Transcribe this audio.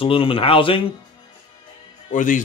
Aluminum housing or these